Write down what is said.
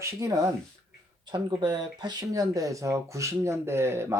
시기는 1980년대에서 90년대.